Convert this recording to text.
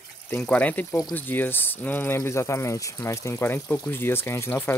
Tem 40 e poucos dias, não lembro exatamente, mas tem 40 e poucos dias que a gente não faz.